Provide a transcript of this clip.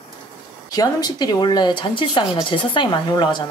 귀한 음식들이 원래 잔치상이나 제사상에 많이 올라가잖아.